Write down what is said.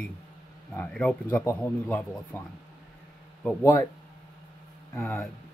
It opens up a whole new level of fun. But what